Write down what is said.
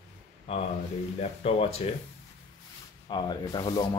আর এই ল্যাপটপ আছে। আর এটা হলো আমার।